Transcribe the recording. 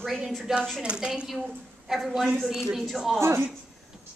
Great introduction, and thank you, everyone. Good evening to all.